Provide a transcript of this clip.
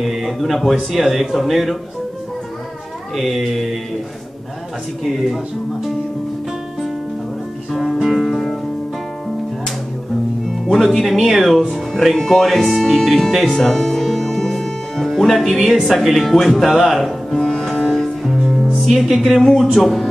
De una poesía de Héctor Negro. Así que uno tiene miedos, rencores y tristeza, una tibieza que le cuesta dar. Si es que cree mucho.